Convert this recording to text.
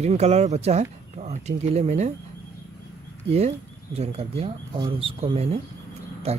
Green colour बच्चा है तो अर्थिंग के लिए मैंने ये ज्वाइन कर दिया और उसको मैंने।